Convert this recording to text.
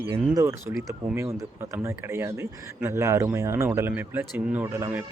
எந்த ஒரு சுழித்தப்புமே வந்து பார்த்தோம்னா கிடையாது. நல்ல அருமையான உடலமைப்பில், சின்ன உடலமைப்பில்.